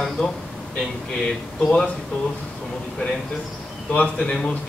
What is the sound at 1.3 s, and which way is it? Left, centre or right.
Speech, centre.